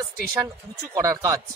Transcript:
Station উঁচু করার কাজ।